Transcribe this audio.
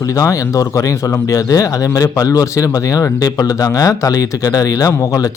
தான், எந்த ஒரு குறையும் சொல்ல முடியாது. அதே மாதிரி பல் வரிசையிலும் பார்த்தீங்கன்னா ரெண்டே பல்லு தாங்க. தலையீத்து கிடாரியில் முகம்.